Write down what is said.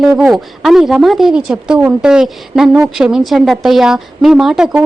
లేవు అని రమాదేవి చెప్తూ ఉంటే, నన్ను క్షమించండి అత్తయ్య, మీ మాటకు.